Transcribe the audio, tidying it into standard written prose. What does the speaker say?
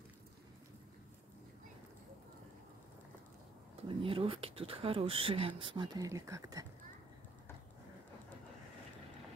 Планировки тут хорошие, мы смотрели как-то.